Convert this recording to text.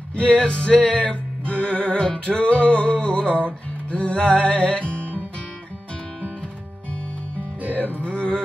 Yes, ever taught light, ever.